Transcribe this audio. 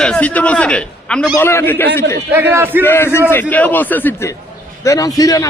সিটে বলছে কে? আপনি বলেন আপনি কে সিটে? কে বলছে সিটে? দেন সিরে না।